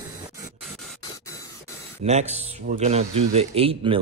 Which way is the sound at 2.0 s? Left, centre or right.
Right.